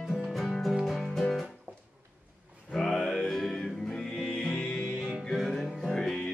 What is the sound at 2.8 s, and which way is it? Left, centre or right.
Music, centre.